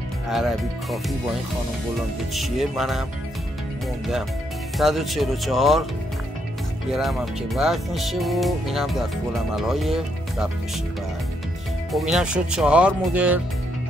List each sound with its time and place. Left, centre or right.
0.3 s speech: centre
2.3 s speech: centre
4.7 s speech: centre
6.9 s speech: centre
11.9 s speech: centre